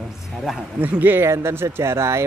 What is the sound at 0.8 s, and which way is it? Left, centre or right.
Speech, right.